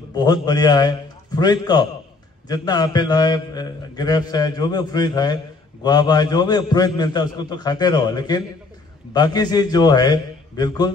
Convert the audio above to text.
बहुत बढ़िया है। फ्रूट का जितना एप्पल है, ग्रेप्स है, जो भी फ्रूट है, गुआवा है, जो भी फ्रूट मिलता है उसको तो खाते रहो, लेकिन बाकी चीज जो है बिल्कुल।